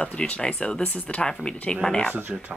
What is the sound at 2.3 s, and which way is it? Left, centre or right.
Speech, right.